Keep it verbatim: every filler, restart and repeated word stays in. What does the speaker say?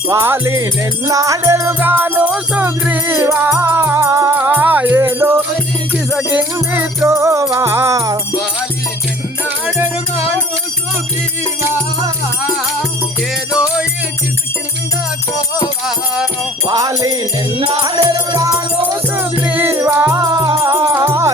వాలి నిన్నాడెరుగాను సుగ్రీవా, ఏదో కిసకింది త్రోవా. వాలి నిన్నాడరుగాను సుగ్రీవా, ఏదో ఈ కిష్కింద త్రోవా. వాలి నిన్నాడెరుగాను సుగ్రీవా.